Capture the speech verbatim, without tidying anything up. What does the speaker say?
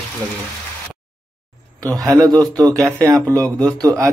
लगेगा। तो हेलो दोस्तों, कैसे हैं आप लोग। दोस्तों आज।